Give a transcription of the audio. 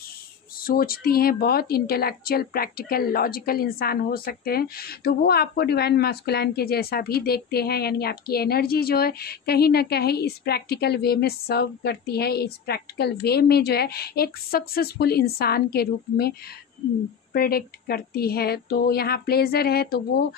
सोचती हैं, बहुत intellectual, practical, logical इंसान हो सकते हैं। तो वो आपको डिवाइन मास्कुलाइन के जैसा भी देखते हैं, यानी आपकी एनर्जी जो है कहीं ना कहीं इस प्रैक्टिकल वे में सर्व करती है, इस प्रैक्टिकल वे में जो है एक सक्सेसफुल इंसान के रूप में प्रेडिक्ट करती है। तो यहाँ प्लेजर है तो वो